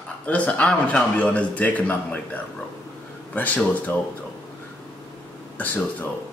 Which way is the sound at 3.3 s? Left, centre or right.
Left.